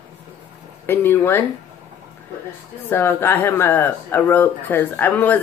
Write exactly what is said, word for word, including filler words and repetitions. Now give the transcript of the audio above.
A new one. So I got him a, a rope because I was.